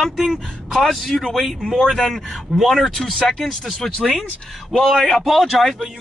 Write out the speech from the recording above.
Something causes you to wait more than 1 or 2 seconds to switch lanes, well, I apologize, but you